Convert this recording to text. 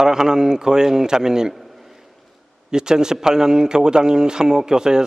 사랑하는 거행 자매님, 2018년 교구장님 사목교서의